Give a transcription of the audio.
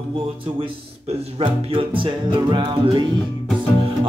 Water whispers, wrap your tail around leaves.